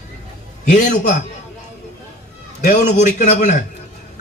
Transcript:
Ilay nu ba. Dayu nu bu dikena benal.